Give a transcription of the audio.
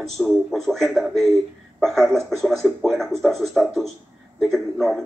Su agenda de bajar las personas que pueden ajustar su estatus, de que normalmente.